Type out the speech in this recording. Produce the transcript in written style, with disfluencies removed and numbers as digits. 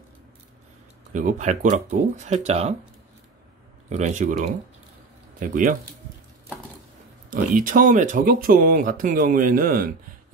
그리고 발가락도 살짝 이런 식으로 되고요. 이 처음에 저격총 같은 경우에는